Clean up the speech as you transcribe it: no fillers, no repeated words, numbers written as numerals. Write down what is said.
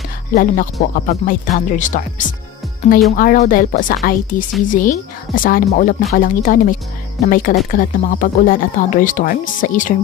Lalo na po kapag may thunderstorms. Ngayong araw dahil po sa ITCZ, asahan na maulap na kalangitan na may kalat-kalat na mga pag-ulan at thunderstorms sa eastern